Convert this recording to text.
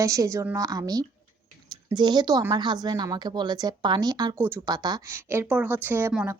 সেজন্য আমি যেহেতু আমার হাজব্যান্ড আমাকে বলেছে পানি আর কচু পাতা, এরপর হচ্ছে মনে।